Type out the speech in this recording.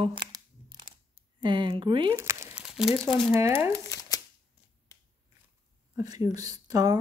And green. And this one has a few stars.